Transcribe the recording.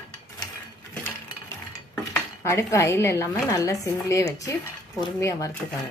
அடுப்பு ஹையில் இல்லாமல் நல்லா சிம்லேயே வச்சு பொறுமையாக வறுத்துக்கோங்க.